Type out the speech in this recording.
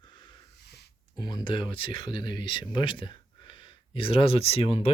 У Мондео цих 1,8, бачите? І зразу ці, вон, бачите,